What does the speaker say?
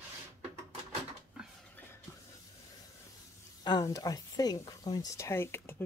And I think we're going to take the